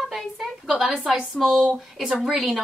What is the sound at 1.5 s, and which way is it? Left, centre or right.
Speech, centre.